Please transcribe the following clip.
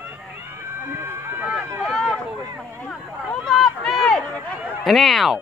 Move up, Mitch! And out.